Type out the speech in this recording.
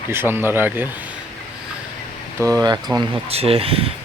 কি সন্ধ্যার আগে। তো এখন হচ্ছে।